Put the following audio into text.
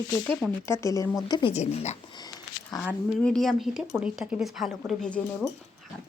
কেটে পনিরটা তেলের মধ্যে ভেজে নিলাম। আর মিডিয়াম হিটে পনিরটাকে বেশ ভালো করে ভেজে নেব।